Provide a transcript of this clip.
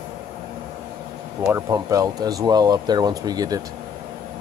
Water pump belt as well up there once we get it.